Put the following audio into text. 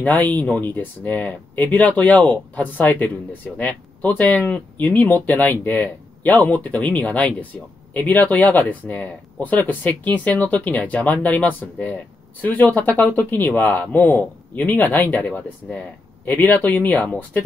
ないのにですね、エビラと矢を携えてるんですよね。当然、弓持ってないんで、矢を持ってても意味がないんですよ。エビラと矢がですね、おそらく接近戦の時には邪魔になりますんで、通常戦う時にはもう弓がないんであればですね、エビラと弓はもう捨て